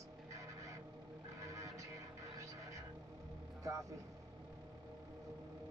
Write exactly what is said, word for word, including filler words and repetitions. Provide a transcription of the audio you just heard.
Copy.